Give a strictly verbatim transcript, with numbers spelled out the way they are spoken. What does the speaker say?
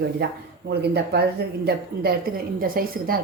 வேண்டியதான். உங்களுக்கு இந்த பது இந்த இந்த இடத்துக்கு இந்த சைஸுக்கு தான்.